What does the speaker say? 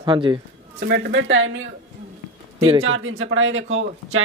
हाँ जी। समेट में टाइम नहीं, 3-4 दिन से पड़ा है। देखो।